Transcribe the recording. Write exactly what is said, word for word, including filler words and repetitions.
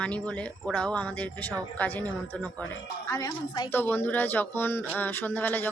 মানি বলে ওরাও আমাদেরকে সব কাজে নেমন্তন্ন করে। আমি এখন তো বন্ধুরা, যখন সন্ধ্যাবেলা।